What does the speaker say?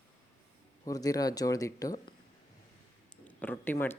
ಹುರಿದಿರೋ ಜೋಳದ ಹಿಟ್ಟು ರೊಟ್ಟಿ.